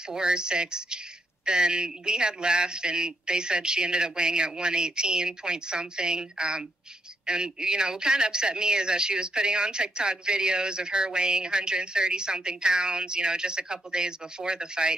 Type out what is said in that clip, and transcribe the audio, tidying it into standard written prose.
4 or 6. Then we had left, and they said she ended up weighing at 118 point something. And, you know, what kind of upset me is that she was putting on TikTok videos of her weighing 130 something pounds, you know, just a couple days before the fight.